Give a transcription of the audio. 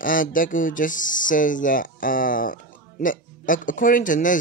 Deku just says that, according to